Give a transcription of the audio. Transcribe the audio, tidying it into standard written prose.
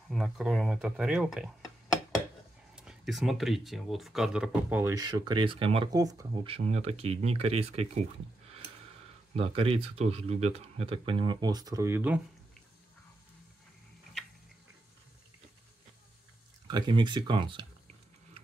Накроем это тарелкой. И смотрите, вот в кадр попала еще корейская морковка. В общем, у меня такие дни корейской кухни. Да, корейцы тоже любят, я так понимаю, острую еду. Как и мексиканцы.